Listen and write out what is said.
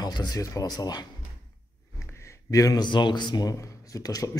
Oltin свет полоса lar. Bu yerimiz zal qismi, yurtdoshlar,